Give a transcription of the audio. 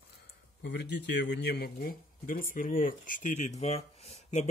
Повредить я его не могу. Беру сверло 4,2. На